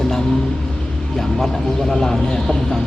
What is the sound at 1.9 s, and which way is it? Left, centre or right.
Speech, centre.